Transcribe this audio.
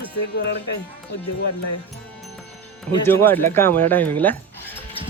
गोराड काय उद्योग वाढलाय. उद्योग वाढला कामाच्या टायमिंगला.